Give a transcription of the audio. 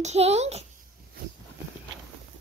Cake.